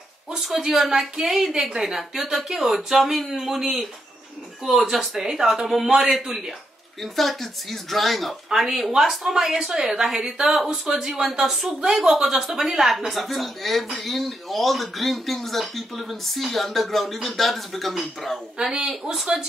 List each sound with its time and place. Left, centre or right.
0.4 s speech: centre
7.0 s speech: centre
18.6 s speech: centre